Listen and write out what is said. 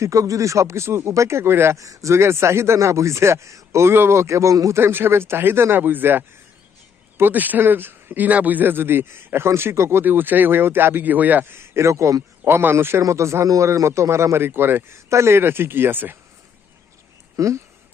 শিক্ষক যদি সবকিছু উপেক্ষা কইরা, যুগের চাহিদা না বুঝা, অভিভাবক এবং মুহতামিম সাহেবের চাহিদা না বুঝা, প্রতিষ্ঠানের ই না বুঝা, যদি এখন শিক্ষক অতি উৎসাহী হইয়া, অতি আবেগী হইয়া এরকম অমানুষের মতো, জানোয়ারের মতো মারামারি করে, তাহলে এটা ঠিকই আছে। হুম।